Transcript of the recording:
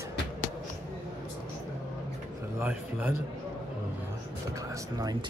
The lifeblood of the Class 90.